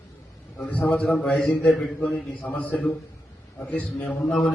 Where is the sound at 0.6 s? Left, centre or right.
Centre.